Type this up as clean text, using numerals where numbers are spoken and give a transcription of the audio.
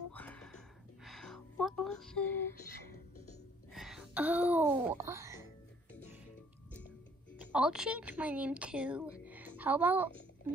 What was this? Oh, I'll change my name to, how about